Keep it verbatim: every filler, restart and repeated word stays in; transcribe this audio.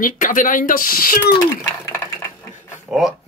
に勝てないんだ、シュー。お。